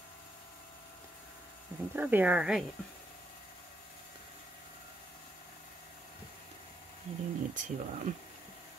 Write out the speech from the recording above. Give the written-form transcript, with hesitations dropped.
I think that'll be all right. I do need to